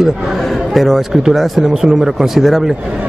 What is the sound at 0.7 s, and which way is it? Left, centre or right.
A man's voice, centre.